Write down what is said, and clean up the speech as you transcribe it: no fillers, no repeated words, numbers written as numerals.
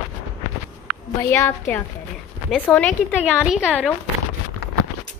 भैया आप क्या कह रहे हैं? मैं सोने की तैयारी कर रहा हूँ।